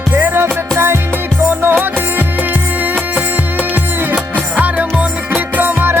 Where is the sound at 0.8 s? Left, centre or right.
Right.